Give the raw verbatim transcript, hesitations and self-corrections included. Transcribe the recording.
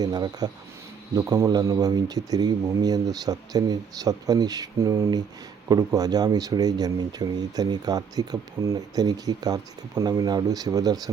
నరక దుఃఖములనుభవించి తిరిగి భూమియందు సత్యని సత్వనిష్ఠుని కొడుకు అజామిళుడై జన్మించును. ఇతని కార్తీక పున్న ఇతనికి కార్తీక పున్నమి నాడు శివదర్శనం.